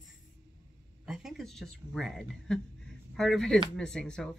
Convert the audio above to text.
I think it's just red. Part of it is missing, so if